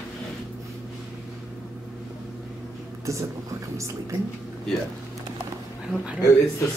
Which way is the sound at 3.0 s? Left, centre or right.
Right.